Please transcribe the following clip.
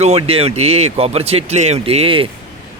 ఒడ్డు ఏమిటి, కొబ్బరి చెట్లు ఏమిటి?